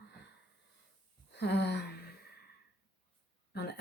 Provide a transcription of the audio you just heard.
Yəni.